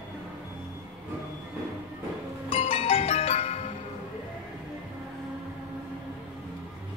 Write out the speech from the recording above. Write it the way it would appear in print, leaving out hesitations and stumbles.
(no speech)